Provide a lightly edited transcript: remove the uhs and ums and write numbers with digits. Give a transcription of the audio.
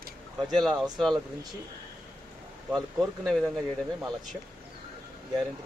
ప్రజల అవసరాల గురించి వాళ్ళు కోరుకునే విధంగా చేయడమే మా లక్ష్యం. గ్యారంటీ.